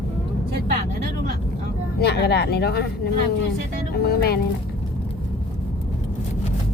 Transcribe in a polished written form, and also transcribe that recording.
เช็ดปากหน่อยเด้อลูกละเอา เนี่ยกระดาษนี่ลูกอ่ะน้ำมือ เช็ดได้ลูก น้ำมือแม่นี่นะ